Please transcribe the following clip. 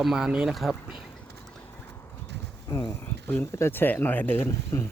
ประมาณนี้นะครับ พื้นก็จะแฉะหน่อยเดิน